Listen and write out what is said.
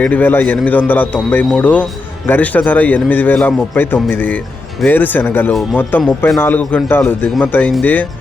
7,893, గరిష్ట ధర 8,039. వేరుశెనగలు మొత్తం 34 క్వింటాలు దిగుమతయింది.